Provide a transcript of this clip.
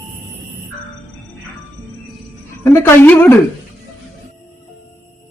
എന്റെ കൈ വിട്.